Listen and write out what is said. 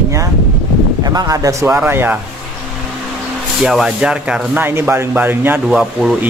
Emang ada suara ya? Ya wajar karena ini baling-balingnya 20